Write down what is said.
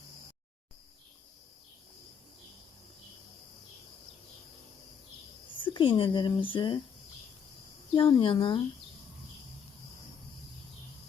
Sık iğnelerimizi yan yana.